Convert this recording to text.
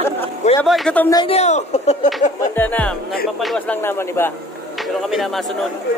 Kuya Boy, gutom na ini, oh. Manda na, napapaluwas lang naman iba. Pero kami na masunod.